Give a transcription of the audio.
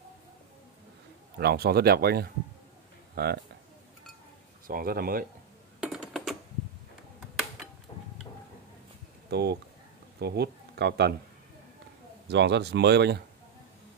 Lòng son rất đẹp các bác nhé. Đấy. Son rất là mới. Tô hút cao tần. Giòn rất mới bác nhé.